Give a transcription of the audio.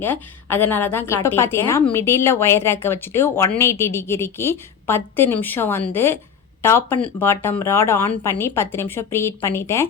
அதனால தான் இப்போ பார்த்தீங்கன்னா மிடில் ஒயர் ரேக்கை வச்சுட்டு 180 டிகிரிக்கு 10 நிமிஷம் வந்து top and bottom rod on பண்ணி 10 நிமிஷம் ப்ரீ ஹீட் பண்ணிட்டேன்.